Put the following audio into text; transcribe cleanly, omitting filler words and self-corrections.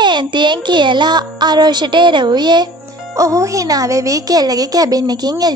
කේන්තියෙන් කියලා අරෝෂට එරවුයේ ඔහු හිනා වෙවී කෙල්ලගේ කැබින් එකකින්.